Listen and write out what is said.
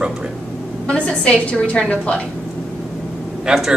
Appropriate. When is it safe to return to play? After